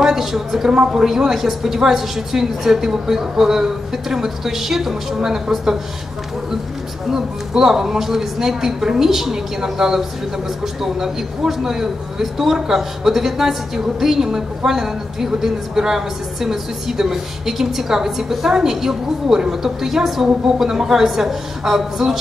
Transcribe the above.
Що, зокрема, по районах, я сподіваюся, що цю ініціативу підтримає хтось ще, тому що в мене просто, ну, була можливість знайти приміщення, яке нам дали абсолютно безкоштовно, і кожної вівторка о 19 годині ми буквально на 2 години збираємося з цими сусідами, яким цікаві ці питання, і обговорюємо. Тобто я з свого боку намагаюся залучити.